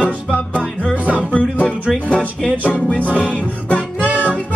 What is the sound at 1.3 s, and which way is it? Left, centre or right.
Music, left.